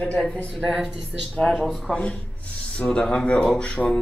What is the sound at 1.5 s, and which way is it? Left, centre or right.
Speech, centre.